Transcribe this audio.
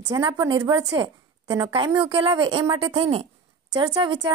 જેના પર નિર્ભર છે તેનો કાયમી ઉકેલ આવે એ માટે થઈને ચર્ચા વિચારણા.